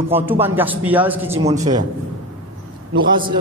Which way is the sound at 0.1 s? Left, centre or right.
Centre.